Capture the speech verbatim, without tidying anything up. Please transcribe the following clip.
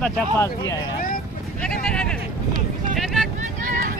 अच्छा पास दिया है यार।